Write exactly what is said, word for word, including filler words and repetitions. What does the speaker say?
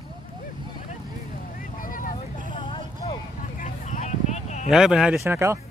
E aí, Bruno, vai descer naquela?